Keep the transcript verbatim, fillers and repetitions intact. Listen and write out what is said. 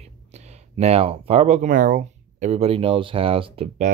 Now, Fireball Gamero, everybody knows, has the best.